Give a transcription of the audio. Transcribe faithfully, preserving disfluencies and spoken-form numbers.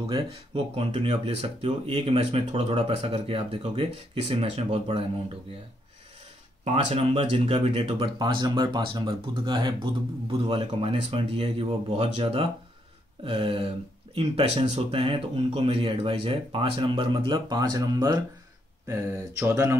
है वो कंटिन्यू आप ले सकते हो। एक मैच में थोड़ा थोड़ा पैसा करके आप देखोगे किसी मैच में बहुत बड़ा अमाउंट हो गया है। पाँच नंबर जिनका भी date of birth पाँच नंबर, पाँच नंबर बुध का है। बुध बुध वाले को माइनस पॉइंट ये है कि वो बहुत ज़्यादा इम्पेशंस होते हैं, तो उनको मेरी एडवाइस है पाँच नंबर मतलब पाँच नंबर चौदह नंबर।